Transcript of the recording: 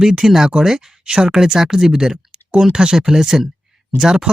বৃদ্ধি না করে সরকারি চাকরিজীবীদের কোণঠাসায় ফেলেছেন, যার ফলে।